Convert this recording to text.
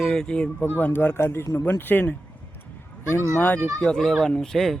જે ભગવાન દ્વારકાધીશનું બનશે ને એમાં જ ઉપયોગ લેવાનું છે.